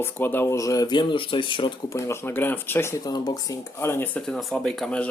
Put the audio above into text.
Składało, że wiem już, co jest w środku, ponieważ nagrałem wcześniej ten unboxing, ale niestety na słabej kamerze.